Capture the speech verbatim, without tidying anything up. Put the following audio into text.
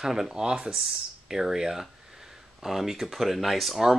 Kind of an office area. Um, you could put a nice arm.